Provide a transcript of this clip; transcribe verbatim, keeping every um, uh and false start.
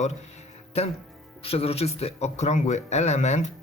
Ten przezroczysty, okrągły element.